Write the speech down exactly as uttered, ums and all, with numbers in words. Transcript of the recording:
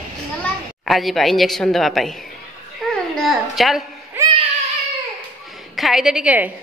ଆଜି ବା ଇଞ୍ଜେକ୍ସନ ଦେବା ପାଇଁ। ଚାଲ, ଖାଇଦେ ଟିକେ।